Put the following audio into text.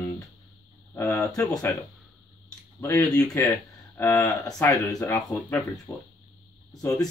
Turbocider. But here in the UK, a cider is an alcoholic beverage. But so this